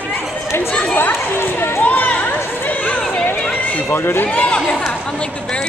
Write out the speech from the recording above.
And she's laughing. Who Vargo did? Yeah, on like the very